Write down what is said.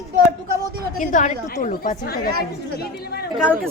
কিন্তু আরেকটু তোলো, পাঁচিলটা দেখো। কালকে।